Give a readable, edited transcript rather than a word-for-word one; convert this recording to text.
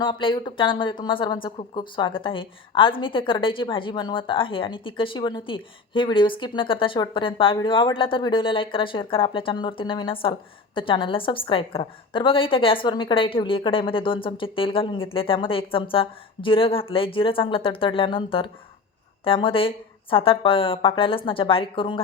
आपल्या यूट्यूब चॅनलमध्ये तुम्हा सर्वांचं खूप खूप स्वागत आहे. आज मी ते करडईची भाजी बनवत आहे आणि ती कशी बनवती हे व्हिडिओ स्किप न करता शेवटपर्यंत पहा. व्हिडिओ आवडला तर व्हिडिओला लाईक करा, शेअर करा. आपल्या चॅनलवरती नवीन असाल तर चॅनलला सबस्क्राईब करा. तर बघा, इथे गॅसवर मी कढई ठेवली आहे. कढईमध्ये 2 चमचे तेल घालून घेतले. त्यामध्ये 1 चमचा जिरं घातलं आहे. जिरं चांगलं तडतडल्यानंतर त्यामध्ये 7-8 पाकळ्या लसणाच्या बारीक करून.